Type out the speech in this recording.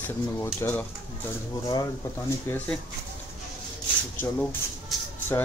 सिर में बहुत ज़्यादा दर्द हो रहा है, पता नहीं कैसे। तो चलो।